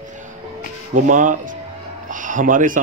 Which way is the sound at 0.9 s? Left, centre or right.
Right.